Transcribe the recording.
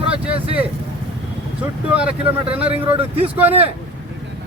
చేసి చుట్టూ అర kilometre inner ring road తీసుకొని.